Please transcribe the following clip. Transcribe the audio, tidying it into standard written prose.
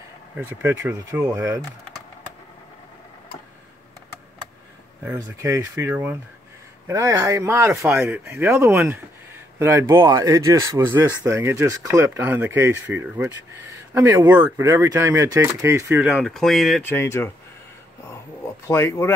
There's a picture of the tool head. There's the case feeder one. And I modified it. The other one that I bought, it just was this thing. It just clipped on the case feeder, which, I mean, it worked, but every time you had to take the case feeder down to clean it, change a plate, whatever.